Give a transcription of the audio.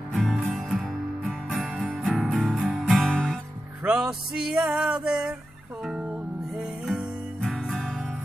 Across the aisle they're holding hands.